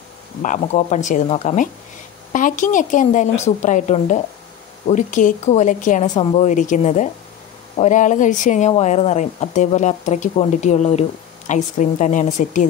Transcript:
നമുക്ക് ഓപ്പൺ ചെയ്ത് നോക്കാമേ. പാക്കിംഗ് ഒക്കെ എന്തായാലും സൂപ്പറായിട്ടുണ്ട്. ഒരു കേക്ക് പോലെയൊക്കെയാണ് സംഭവം ഇരിക്കുന്നത്. ഒരാൾ കഴിച്ചു കഴിഞ്ഞാൽ വയറ് നിറയും, അതേപോലെ അത്രയ്ക്ക് ക്വാണ്ടിറ്റിയുള്ള ഒരു ഐസ്ക്രീം തന്നെയാണ് സെറ്റ് ചെയ്ത്.